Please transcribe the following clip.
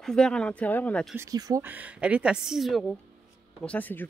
Couvert à l'intérieur, on a tout ce qu'il faut. Elle est à 6 €. Bon, ça, c'est du